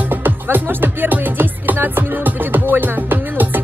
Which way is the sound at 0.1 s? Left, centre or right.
Right.